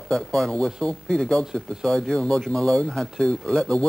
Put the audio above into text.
That final whistle, Peter Godsiff beside you and Roger Malone had to let the